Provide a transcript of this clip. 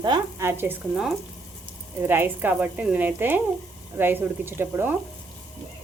Add చేసుకుందాం. ఇది rice కాబట్టి నేనైతే రైస్ ఉడికించేటప్పుడు.